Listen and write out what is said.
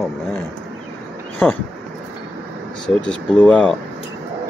Oh man. Huh. So it just blew out.